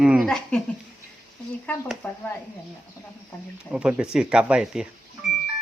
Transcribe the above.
ได้ มีข้ามเพิ่นฝันว่าอีหยังล่ะเพิ่นว่าเพิ่นฝันเห็นไผ ว่าเพิ่นไปซื้อกลับไว้ติ